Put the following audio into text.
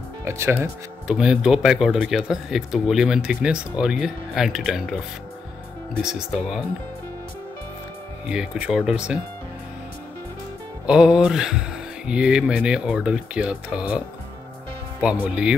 अच्छा है। तो मैंने दो पैक ऑर्डर किया था, एक तो volume and thickness और ये anti dandruff. This is the one. ये कुछ ऑर्डर्स हैं। और ये मैंने ऑर्डर किया था पामोलीव।